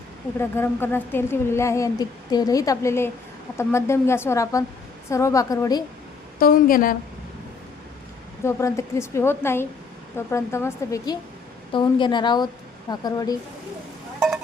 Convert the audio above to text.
इकडे गरम करण्यास तेल ठेवलेले आहे आणि ते तेलही तापलेले आहे. आता मध्यम गॅसवर आपण सर्व बाकरवडी तळून घेणार. जोपर्यंत क्रिस्पी होत नाही तोपर्यंत मस्तपैकी तळून घेणार आहोत भाकरवडी.